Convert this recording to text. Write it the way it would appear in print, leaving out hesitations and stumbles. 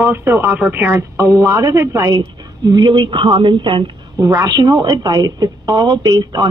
Also offer parents a lot of advice, really common sense, rational advice that's all based on